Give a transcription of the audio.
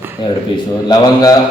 2 piece. ಲವಂಗ.